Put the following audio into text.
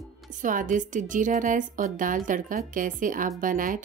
स्वादिष्ट जीरा राइस और दाल तड़का कैसे आप बनाएं।